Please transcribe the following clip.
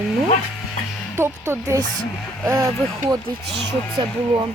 Ну, тобто десь виходить, що це було.